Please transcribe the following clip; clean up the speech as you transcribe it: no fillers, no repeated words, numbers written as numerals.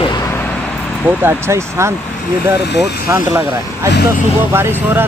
बहुत अच्छा ही शांत, इधर बहुत शांत लग रहा है। आज तो सुबह बारिश हो रहा।